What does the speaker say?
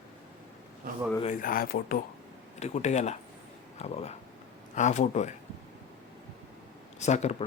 हा बघा गाईज, हा फोटो. अरे, कुठे गेला? हा बघा, हा फोटो आहे साखरपुडा.